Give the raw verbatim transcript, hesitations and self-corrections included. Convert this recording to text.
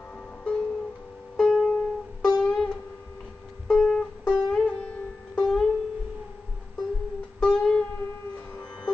(no speech)